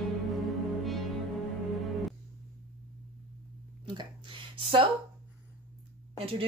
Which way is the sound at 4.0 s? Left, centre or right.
Centre.